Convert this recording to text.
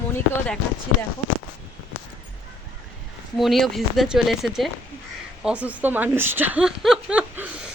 মণিকেও দেখাচ্ছি, দেখো মণিও ভিজতে চলে এসেছে, অসুস্থ মানুষটা।